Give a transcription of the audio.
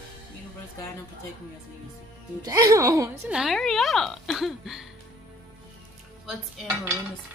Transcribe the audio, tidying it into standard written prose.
Universe, guide and protect me as we do. Damn, should I hurry up? What's in Marina's